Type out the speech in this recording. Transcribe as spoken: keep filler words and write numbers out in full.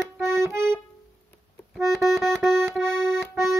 (no speech)